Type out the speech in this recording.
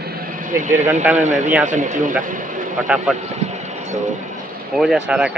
1-1.5 घंटा में मैं भी यहाँ से निकलूँगा फटाफट, तो हो जाए सारा।